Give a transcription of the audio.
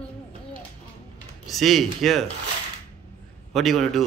See here. What are you going to do?